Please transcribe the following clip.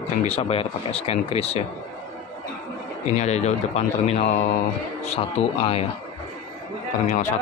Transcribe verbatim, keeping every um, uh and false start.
Yang bisa bayar pakai scan QRIS ya. Ini ada di depan Terminal satu A ya. Terminal satu.